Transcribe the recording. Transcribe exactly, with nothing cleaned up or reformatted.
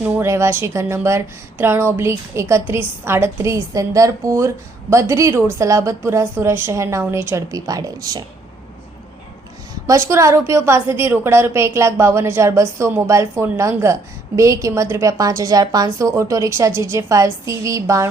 રહેવાસી ઘર નંબર ત્રણ ઓબ્લિક એકત્રીસ આડત્રીસ, સંદરપુર બદરી રોડ, સલાબતપુરા, સુરત શહેરનાઓને ઝડપી પાડેલ છે. મજકૂર આરોપીઓ પાસેથી રોકડા રૂપિયા એક લાખ બાવન હજાર બસો, મોબાઈલ ફોન નંગ બે, કિંમત રૂપિયા પાંચ હજાર પાંચસો, auto rickshaw GJ five સીવી બાણું.